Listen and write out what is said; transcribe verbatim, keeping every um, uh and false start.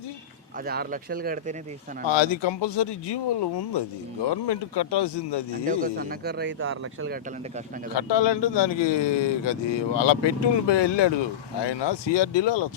అది ఆరు లక్షలు కడితేనే తీస్తాను. అది కంపల్సరీ జీవోలో ఉంది, అది గవర్నమెంట్ కట్టాల్సింది అది. అంటే ఒక సన్నకారు రైతు ఆరు లక్షలు కట్టాలంటే కష్టం కదా. కట్టాలంటే దానికి అది అలా పెట్టి వెళ్ళాడు ఆయన సిఆర్డీలో అలా.